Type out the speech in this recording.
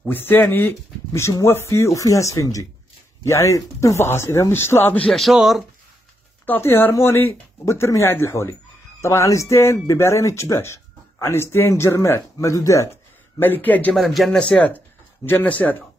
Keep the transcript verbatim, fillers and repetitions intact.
والثاني مش موفي وفيها سفنجي، يعني بتنفحص إذا مش طلعت مش عشار تعطيها هرموني وبترميها عند الحولي. طبعا عنزتين ببارين الشباش، عنزتين جرمات مدودات ملكات جمال، مجنسات مجنسات.